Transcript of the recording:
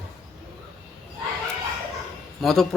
মতো।